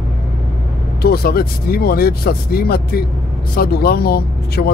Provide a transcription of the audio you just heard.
To sam već snimao, neću sad snimati. Sad uglavnom ćemo